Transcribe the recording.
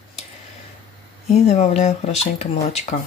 И добавляю хорошенько молочка.